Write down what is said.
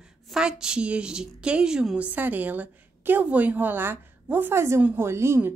Fatias de queijo mussarela que eu vou enrolar, vou fazer um rolinho.